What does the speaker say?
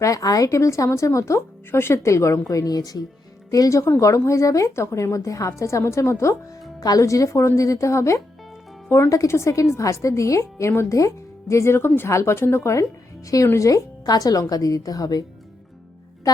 প্রায় 2.5 টেবিল চামচের মতো সর্ষের তেল গরম করে নিয়েছি। তেল যখন গরম হয়ে যাবে তখন এর মধ্যে হাফ চা চামচের মতো কালো জিরে ফোড়ন দিয়ে দিতে হবে। ফোড়নটা কিছু সেকেন্ডস ভাজতে দিয়ে এর মধ্যে যে যেরকম ঝাল পছন্দ করেন সেই অনুযায়ী কাঁচা লঙ্কা দিয়ে দিতে হবে।